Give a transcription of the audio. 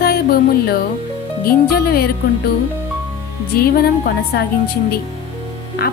భూముల్లో గింజలు ఏరుకుంటూ జీవనం కొనసాగించింది.